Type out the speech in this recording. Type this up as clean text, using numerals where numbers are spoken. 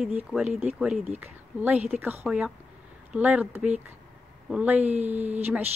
والديك والديك والديك. الله يهديك أخويا، الله يرد بيك، والله يجمع.